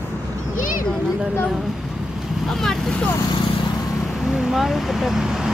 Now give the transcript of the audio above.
Maro patak.